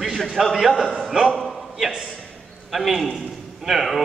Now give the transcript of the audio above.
We should tell the others, no? Yes. I mean, no.